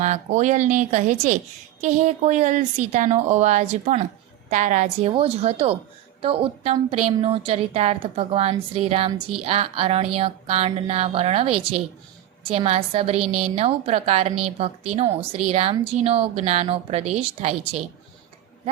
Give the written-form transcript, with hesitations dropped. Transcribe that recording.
કોયલને કહે છે કે હે કોયલ, સીતાનો અવાજ પણ તારા જેવો જ હતો. તો ઉત્તમ પ્રેમનું ચરિતાર્થ ભગવાન શ્રી રામજી આ અરણ્ય કાંડના વર્ણવે છે, જેમાં શબરીને 9 પ્રકારની ભક્તિનો શ્રી રામજીનો જ્ઞાનો પ્રદેશ થાય છે.